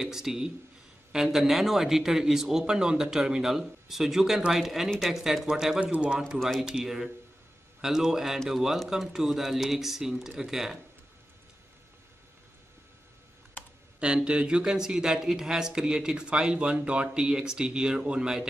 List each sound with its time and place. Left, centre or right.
0.0 s speech: centre
5.8 s speech: centre
6.1 s speech: centre
13.9 s speech: centre